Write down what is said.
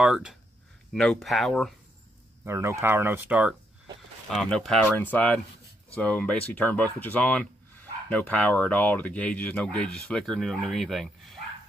No power, or no power, no start. No power inside. So basically turn both switches on, no power at all to the gauges, no gauges flicker, no do anything.